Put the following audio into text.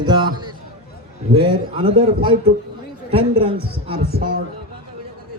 Where another 5 to 10 runs are short.